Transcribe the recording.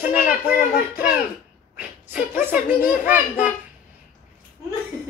Yo no la puedo mostrar. Se puso minifalda.